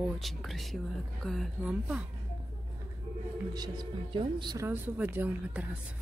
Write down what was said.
Очень красивая такая лампа. Мы сейчас пойдем сразу в отдел матрасов.